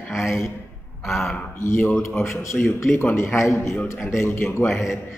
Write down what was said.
High yield option. So you click on the high yield and then you can go ahead.